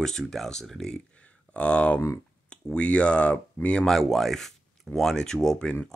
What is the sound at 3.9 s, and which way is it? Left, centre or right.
Speech, centre.